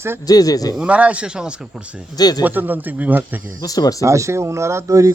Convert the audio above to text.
জি জি জি। ওনারা এসে সংস্কার করছে। জি, জি, প্রত্নতান্ত্রিক বিভাগ থেকে। বুঝতে পারছি। আর সে ওনারা তৈরি।